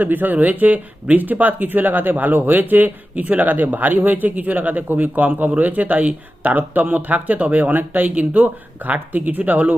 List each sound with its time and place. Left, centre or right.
0.0 s speech: right